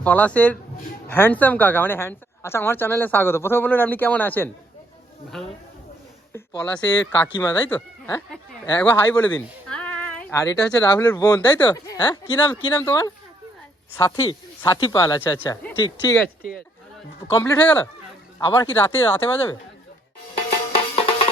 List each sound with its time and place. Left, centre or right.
0.0 s a woman's voice: centre
6.3 s a woman's voice: centre
17.3 s a woman's voice: centre
20.7 s music: centre